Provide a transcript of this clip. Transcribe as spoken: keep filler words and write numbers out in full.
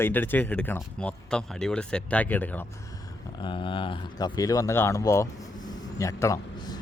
Paint അടിച്ച് എടുക്കണം, മൊത്തം അടിപൊളി സെറ്റാക്കി എടുക്കണം. കഫീൽ വന്ന് കാണുമ്പോൾ ഞെട്ടണം.